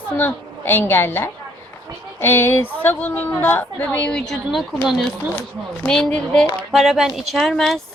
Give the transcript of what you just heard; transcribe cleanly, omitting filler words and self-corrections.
Engeller. Sabununda bebeğin vücuduna kullanıyorsunuz. Mendilde paraben içermez.